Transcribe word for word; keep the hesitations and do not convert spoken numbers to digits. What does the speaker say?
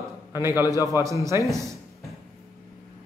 Annai College of Arts and Science.